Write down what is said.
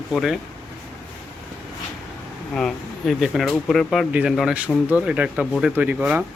উপরে এই দেখুন, এটা উপরের পার্ট ডিজাইনটা অনেক সুন্দর। এটা একটা বোর্ডে তৈরি করা।